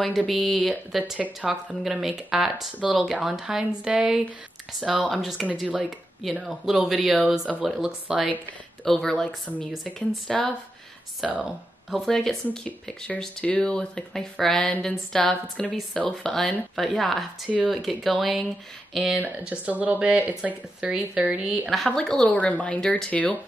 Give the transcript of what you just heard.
Going to be the TikTok that I'm gonna make at the little Galentine's Day. So I'm just gonna do like, you know, little videos of what it looks like over like some music and stuff. So hopefully I get some cute pictures too with like my friend and stuff. It's gonna be so fun. But yeah, I have to get going in just a little bit. It's like 3:30 and I have like a little reminder too.